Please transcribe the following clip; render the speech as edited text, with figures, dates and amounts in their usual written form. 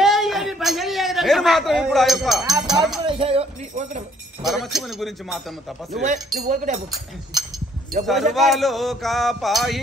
నేను మాత్రం ఇప్పుడు ఆ యొక్క పరమశివుని గురించి మాత్రం తపస్సు. సర్వలోకాపాయి.